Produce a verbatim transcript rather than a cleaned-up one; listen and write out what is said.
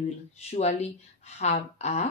Will surely have a.